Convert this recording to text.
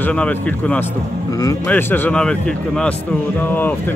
Że nawet kilkunastu. Myślę, że nawet kilkunastu. No, w tym